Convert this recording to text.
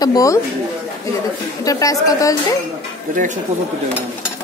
একটা বোল, এই যে দেখুন, এটার প্রাইস কত আসবে? এটা 175 টাকা।